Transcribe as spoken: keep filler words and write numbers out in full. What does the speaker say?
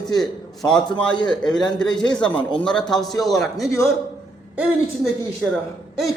Fatıma'yı evlendireceği zaman onlara tavsiye olarak ne diyor? Evin içindeki işleri ey